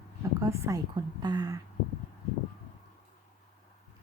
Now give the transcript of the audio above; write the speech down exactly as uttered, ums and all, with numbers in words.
แล้วก็ใส่ขนตา